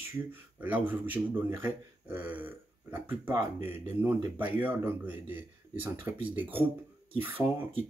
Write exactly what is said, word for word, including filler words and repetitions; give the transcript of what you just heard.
Là où je, je vous donnerai euh, la plupart des, des noms des bailleurs, donc des, des, des entreprises, des groupes qui font, qui